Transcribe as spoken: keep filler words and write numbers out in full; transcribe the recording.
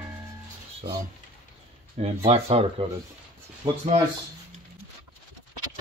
So, and black powder coated. Looks nice.